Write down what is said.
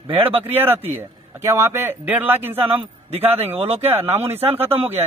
भेड़ बकरियां रहती है। क्या वहाँ पे 1.5 लाख इंसान हम दिखा देंगे? वो लोग क्या नामो निशान खत्म हो गया।